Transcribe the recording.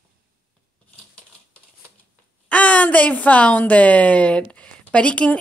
And they found it. But it can